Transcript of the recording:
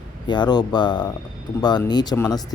ಯಾರೋ ಒಬ್ಬ ತುಂಬ ನೀಚ ಮನಸ್ಥಿತಿ.